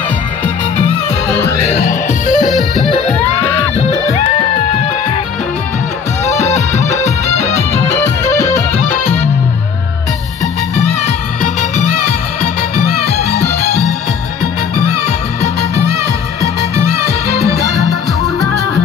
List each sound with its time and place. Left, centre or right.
1.7 s music: left
3.3 s music: centre
6.4 s music: left